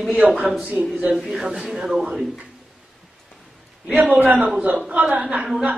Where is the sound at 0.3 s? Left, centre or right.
Centre.